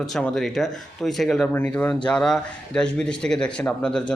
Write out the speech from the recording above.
হচ্ছে আমাদের এটা। তো এই সাইকেলটা আপনারা নিতে পারেন। যারা দেশ বিদেশ থেকে দেখছেন আপনাদের জন্য।